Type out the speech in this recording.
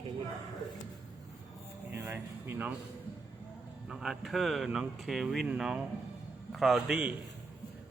มีอะไร มีน้อง น้องอาร์เธอร์ น้องเควิน น้องคลาวดี้